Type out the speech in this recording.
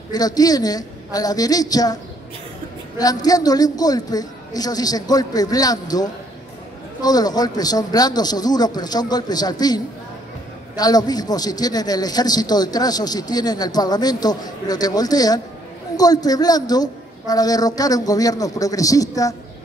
Pero tiene a la derecha planteándole un golpe, ellos dicen golpe blando, todos los golpes son blandos o duros, pero son golpes al fin. Da lo mismo si tienen el ejército detrás o si tienen el parlamento, pero te voltean. Un golpe blando para derrocar a un gobierno progresista.